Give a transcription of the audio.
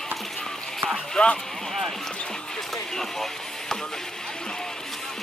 Drop.